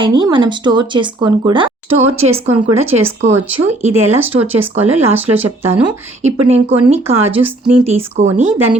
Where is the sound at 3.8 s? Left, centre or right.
Right.